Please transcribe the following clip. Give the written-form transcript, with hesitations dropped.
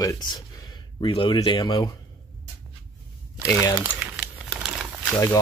It's reloaded ammo, and so I go.